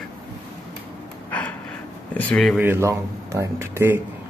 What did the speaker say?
It's really, really long time to take.